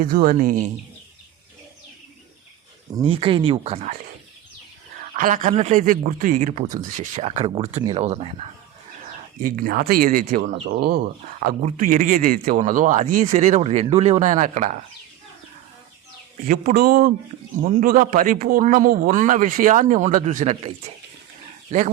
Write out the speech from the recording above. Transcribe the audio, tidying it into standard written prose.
అని నీకై నీవు కనాలి. అలా కన్నట్లయితే గుర్తు ఎగిరిపోతుంది శిష్య, అక్కడ గుర్తు నిలవదు నాయన. ఈ జ్ఞాత ఏదైతే ఉన్నదో, ఆ గుర్తు ఎరిగేది ఏదైతే ఉన్నదో అది శరీరం రెండూ లేవు నాయన అక్కడ. ఎప్పుడు ముందుగా పరిపూర్ణము ఉన్న విషయాన్ని ఉండజూసినట్లయితే, లేకపోతే.